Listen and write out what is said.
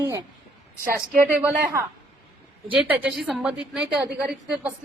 आहे. शासकीय टेबल आहे हा. जे त्याच्याशी संबंधित नाही ते अधिकारी तिथे बसले.